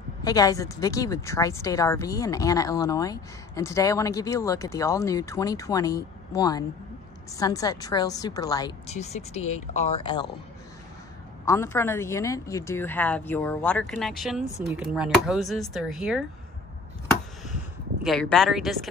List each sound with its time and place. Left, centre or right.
0.2 s speech: centre
11.4 s speech: centre
18.0 s speech: centre